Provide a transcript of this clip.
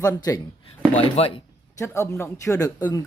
Văn Chỉnh. Bởi vậy chất âm nó cũng chưa được ưng.